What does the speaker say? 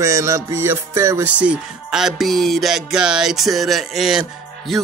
I be a Pharisee. I be that guy to the end. You.